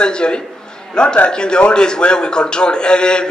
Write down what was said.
Century, not like in the old days where we controlled every.